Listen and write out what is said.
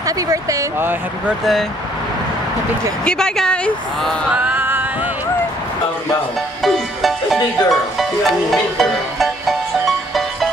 Happy birthday. Bye. Happy birthday. Okay, bye guys. Bye. Big girl. Big girl.